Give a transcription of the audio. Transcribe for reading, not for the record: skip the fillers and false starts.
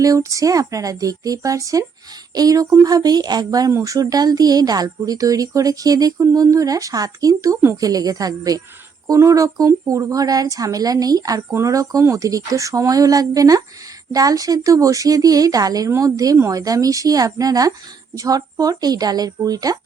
উঠছে, আপনারা দেখতেই পারছেন। এইরকমভাবেই একবার মুসুর ডাল দিয়ে ডালপুরি তৈরি করে খেয়ে দেখুন বন্ধুরা, স্বাদ কিন্তু মুখে লেগে থাকবে। কোনো রকম পুর ভরার ঝামেলা নেই আর কোনো রকম অতিরিক্ত সময়ও লাগবে না। ডাল সেদ্ধ বসিয়ে দিয়ে ডালের মধ্যে ময়দা মিশিয়ে আপনারা ঝটপট এই ডালের পুরিটা